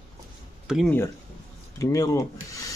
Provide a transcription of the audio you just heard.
Пример. К примеру,